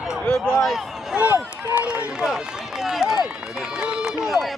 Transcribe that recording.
Good, Bryce. Boy,